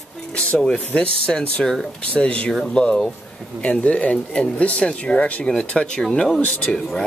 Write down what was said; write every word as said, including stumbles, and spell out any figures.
So if this sensor says you're low, and, the, and, and this sensor you're actually gonna touch your nose to, right?